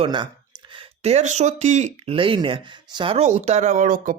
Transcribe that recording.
ના 1300થી લઈને સારો ઉતારાવાળો.